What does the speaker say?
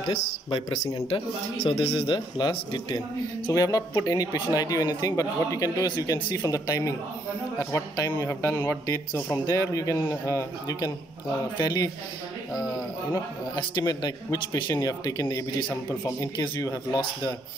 This by pressing enter. So this is the last detail. So we have not put any patient ID or anything, but what you can do is you can see from the timing, at what time you have done, what date. So from there you can fairly estimate like which patient you have taken the ABG sample from, in case you have lost the